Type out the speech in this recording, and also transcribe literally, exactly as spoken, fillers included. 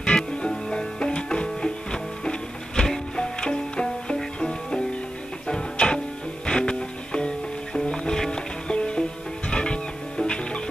(no speech)